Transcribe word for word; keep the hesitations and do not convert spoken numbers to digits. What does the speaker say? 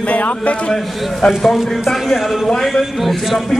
Mee aanpikken. Uit Groot-Brittannië, Helen Wyman, kampioen.